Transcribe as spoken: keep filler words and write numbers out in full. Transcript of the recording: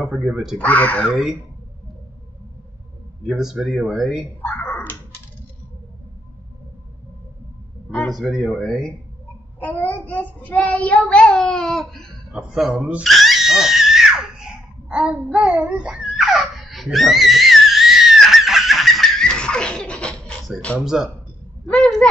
Don't forget to give it a, give this video a, give this video a, This video a, a thumbs up. A thumbs up. Yeah. Say thumbs up. Thumbs up.